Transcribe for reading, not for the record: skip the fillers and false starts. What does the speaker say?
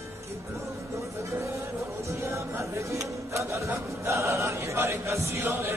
Que pronto febrero llama, revienta garganta y paren canciones.